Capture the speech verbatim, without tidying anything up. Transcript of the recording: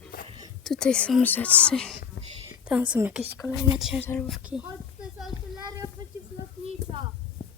Tutaj są rzeczy. Tam są jakieś kolejne ciężarówki. Chodź, to jest artyleria przeciwlotnicza.